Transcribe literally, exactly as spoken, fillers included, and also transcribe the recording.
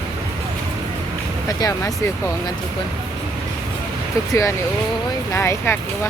เขาเจ้ามาซื้อของกันทุกคน ทุกเทื่อนี่โอ้ยหลายคักอยู่วะ.